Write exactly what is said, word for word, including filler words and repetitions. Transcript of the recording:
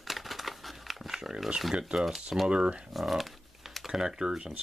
Let me show you this. We get uh, some other uh, connectors and